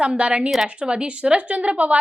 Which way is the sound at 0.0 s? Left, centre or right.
Right.